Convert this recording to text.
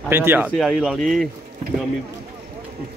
Penteado. Agradecer a ele ali, meu amigo.